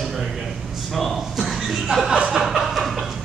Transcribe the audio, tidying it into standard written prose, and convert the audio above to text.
Very good. Oh.